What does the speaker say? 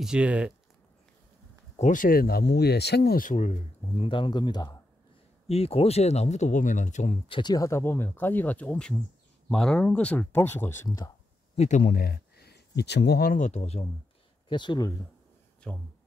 이제 골쇄 나무의 생명수를 먹는다는 겁니다. 이 골쇄 나무도 보면은 좀 채취하다 보면 가지가 조금씩 마르는 것을 볼 수가 있습니다. 그렇기 때문에 이 천공하는 것도 좀 개수를 좀.